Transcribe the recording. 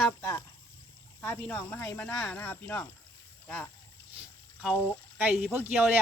ครับกะ พาพี่น้องมาให้มาหน้านะครับ พี่น้อง กะ เขาไก่ที่พ่อเกียวแล้ว